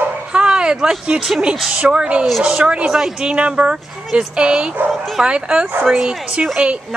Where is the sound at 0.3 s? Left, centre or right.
Centre.